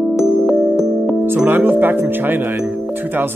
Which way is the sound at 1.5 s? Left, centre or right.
Right.